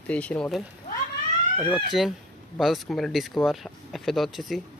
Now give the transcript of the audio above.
23-এর model. পাশে পাচ্ছেন বাজাজ কোম্পানির ডিসকভার 110 সিসি।